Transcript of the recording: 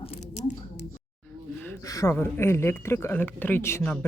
Shower Electric, електрична.